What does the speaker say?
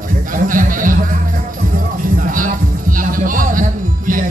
สงสัยไม่หลับ หลับหลับแล้วก็ท่านผู้ใหญ่